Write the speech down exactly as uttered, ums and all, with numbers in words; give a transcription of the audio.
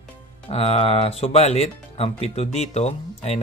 Uh, subalit, ang pito dito ay